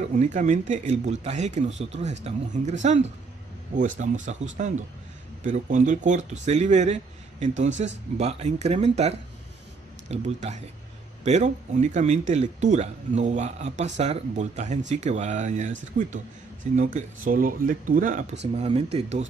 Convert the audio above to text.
Únicamente el voltaje que nosotros estamos ingresando o estamos ajustando. Pero cuando el corto se libere, entonces va a incrementar el voltaje. Pero únicamente lectura, no va a pasar voltaje en sí que va a dañar el circuito, sino que solo lectura, aproximadamente 2.